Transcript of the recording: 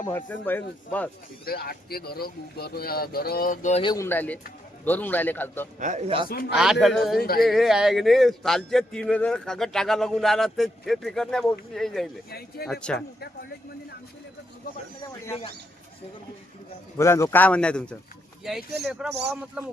भरते बहीण बस. इकडे आठचे घर घर घर हे होऊन राहिले, घरून राहिले खालतं. 8,000 जे हे आहे की नाही, सालचे 3,000 कागद टाका लागून आला ते ते पिकत नाही बहुत हे जाईल. अच्छा, बोला ना भाऊ, काय म्हणणं आहे तुमचं? यायचे लेकरं भावा मतलब.